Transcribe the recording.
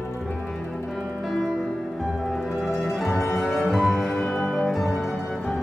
(no speech)